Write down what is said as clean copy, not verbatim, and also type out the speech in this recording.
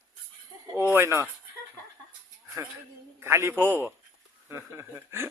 โอ้ยเนาะ ขายรีโพบ่